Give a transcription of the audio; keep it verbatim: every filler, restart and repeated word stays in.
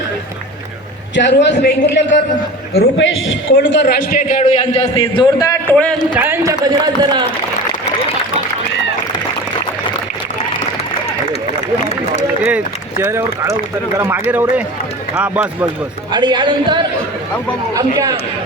चारुहास वेंगुर्लेकर, रुपेश कोंडकर राष्ट्रीय खेळाडू यांच्या हस्ते जोरदार टोळ्यां टाळ्यांच्या गजरात जरा. ए, चेहऱ्यावर काळं होतं रे, जरा मागे राहू रे. हा, बस बस बस. आणि यानंतर आमच्या.